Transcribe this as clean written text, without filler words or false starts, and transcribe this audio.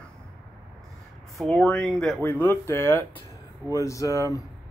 Flooring that we looked at was